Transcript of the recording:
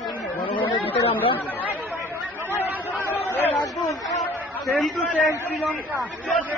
গণভবনের ভিতরে আমরা। Same to same Sri Lanka.